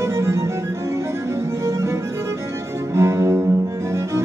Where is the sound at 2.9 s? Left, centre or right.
Right.